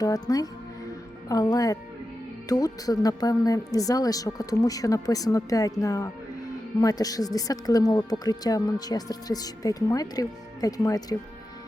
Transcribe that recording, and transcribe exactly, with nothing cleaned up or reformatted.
Квадратний, але тут, напевне, залишок, тому що написано п'ять на метр шістдесят, килимове покриття Манчестер тридцять п'ять метрів, п'ять метрів.